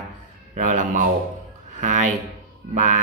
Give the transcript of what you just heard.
Rồi là 1 2 3.